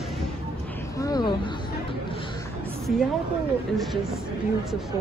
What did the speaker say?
Oh, Seattle is just beautiful.